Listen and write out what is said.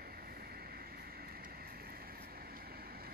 (no speech)